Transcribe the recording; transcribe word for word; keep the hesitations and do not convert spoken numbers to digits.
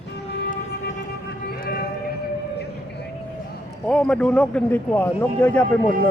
โอ้มาดูนกกันดีกว่า นกเยอะแยะไปหมดเลย